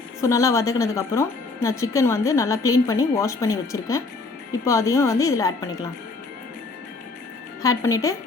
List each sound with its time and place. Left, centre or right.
0.2 s a woman's voice: centre
7.6 s a woman's voice: centre